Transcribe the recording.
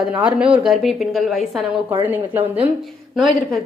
அது நார்மலாக ஒரு கர்ப்பிணி பெண்கள், வயசானவங்க, குழந்தைங்களுக்குலாம் வந்து நோய் எதிர்ப்பு.